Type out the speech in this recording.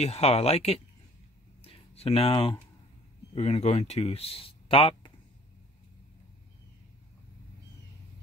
How I like it. So now we're going to go into stop.